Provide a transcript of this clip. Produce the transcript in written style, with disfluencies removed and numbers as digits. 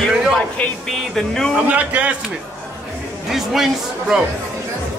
By KB, the new. I'm not gassing it. These wings, bro.